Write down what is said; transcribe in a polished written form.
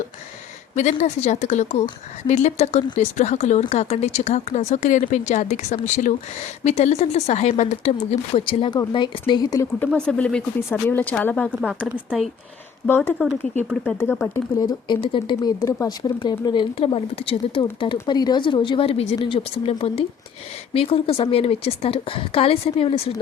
మిథున రాశి జాతకులకు నిర్లిప్తకు నిస్పృహకు లోను కాకండి. చికాకును అసౌకర్యాన్ని పెంచే ఆర్థిక సమస్యలు మీ తల్లిదండ్రుల సహాయం అందటం ముగింపుకు వచ్చేలాగా ఉన్నాయి. స్నేహితులు, కుటుంబ సభ్యులు మీకు మీ సమయంలో చాలా భాగం ఆక్రమిస్తాయి. భౌతిక ఉనికికి ఇప్పుడు పెద్దగా పట్టింపు లేదు. ఎందుకంటే మీ ఇద్దరు పరస్పరం ప్రేమను నిరంతరం అనుభూతి చెందుతూ ఉంటారు. మరి ఈరోజు రోజువారీ బిజీ నుంచి ఉపశమనం పొంది మీ కొరకు సమయాన్ని వెచ్చిస్తారు. ఖాళీ సమయంలో.